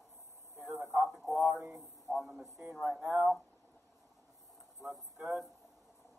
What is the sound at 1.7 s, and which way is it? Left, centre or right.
A man's voice, centre.